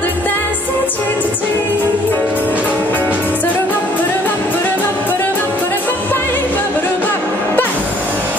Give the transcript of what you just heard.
แต่เสียที